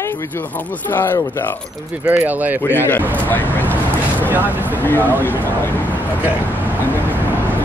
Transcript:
Can we do the homeless guy or without? It would be very LA if we had What do you guys? Okay.